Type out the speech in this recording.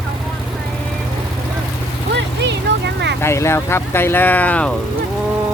อุ้ยพี่นกยังน่ะ ใกล้แล้วครับใกล้แล้วโอ้